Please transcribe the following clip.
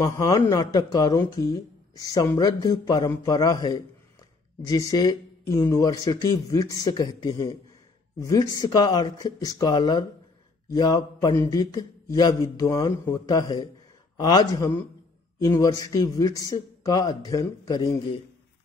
महान नाटककारों की समृद्ध परंपरा है जिसे यूनिवर्सिटी विट्स कहते हैं। विट्स का अर्थ स्कॉलर या पंडित या विद्वान होता है। आज हम यूनिवर्सिटी विट्स का अध्ययन करेंगे।